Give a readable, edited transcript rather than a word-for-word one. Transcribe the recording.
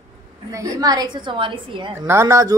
नहीं, हमारे 144 ही है। ना ना।